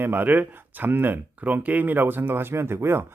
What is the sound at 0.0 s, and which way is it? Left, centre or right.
Speech, right.